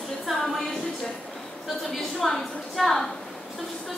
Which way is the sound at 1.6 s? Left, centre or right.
Centre.